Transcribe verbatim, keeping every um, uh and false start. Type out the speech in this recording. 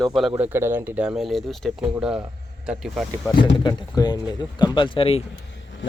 లోపల కూడా ఇక్కడ ఎలాంటి డ్యామేజ్ లేదు. స్టెప్ని కూడా thirty forty percent కంటే ఎక్కువ ఏం లేదు. కంపల్సరీ.